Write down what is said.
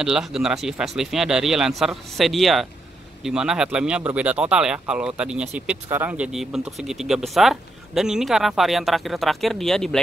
Adalah generasi faceliftnya dari Lancer Cedia, dimana headlampnya berbeda total ya. Kalau tadinya sipit, sekarang jadi bentuk segitiga besar. Dan ini karena varian terakhir-terakhir dia di black.